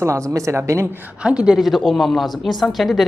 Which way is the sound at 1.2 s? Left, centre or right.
Centre.